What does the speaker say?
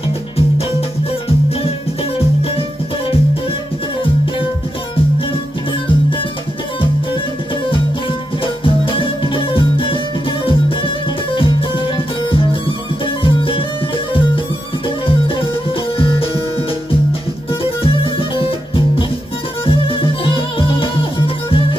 (no speech)